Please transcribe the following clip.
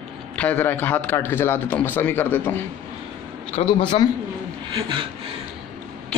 ठहर, तेरा एक हाथ काट के जला देता हूँ, भस्म ही कर देता हूँ। कर दूँ भस्म?